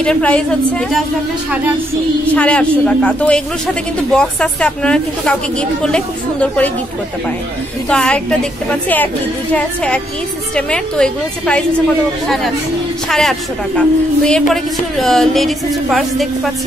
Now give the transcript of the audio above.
এটার প্রাইস হচ্ছে? এটা আসবে আপনার 850। 850 টাকা। তো এগুলোর সাথে কিন্তু বক্স আছে, আপনারা কিন্তু কাউকে গিফট করলে খুব সুন্দর করে গিফট করতে পারেন। তো আরেকটা দেখতে পাচ্ছি একই, দুইটা আছে একই সিস্টেমের। তো এগুলো হচ্ছে প্রাইস হচ্ছে কত? 850। 850 টাকা। তো এরপরে কিছু লেডিস হচ্ছে পার্স দেখতে পাচ্ছি।